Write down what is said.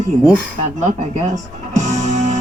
Uf. Bad luck, I guess.